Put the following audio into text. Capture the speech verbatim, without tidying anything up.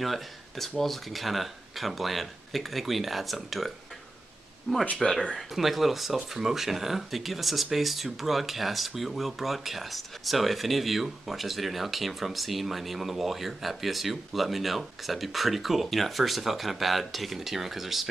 You know what? This wall's looking kinda, kinda bland. I think, I think we need to add something to it. Much better. Like a little self-promotion, huh? They give us a space to broadcast, we will broadcast. So if any of you watch this video now came from seeing my name on the wall here at B S U, let me know, because that'd be pretty cool. You know, at first I felt kind of bad taking the team room because there's space.